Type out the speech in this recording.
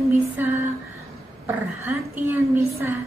Bisa, perhatian bisa.